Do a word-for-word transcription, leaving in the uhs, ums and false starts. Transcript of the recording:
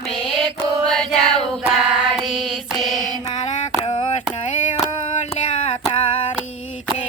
મેં કુબજા ઉગાડી છે. મારા કૃષ્ણ એ ઓલ્યા તારી છે.